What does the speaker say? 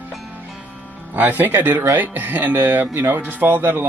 I think I did it right, and you know, just follow that along.